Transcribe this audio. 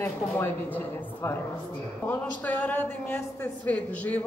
Neko moje viđenje stvarnosti. Ono što ja radim jeste svet život.